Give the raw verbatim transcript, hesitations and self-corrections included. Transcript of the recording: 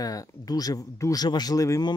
Дуже, дуже важливий момент.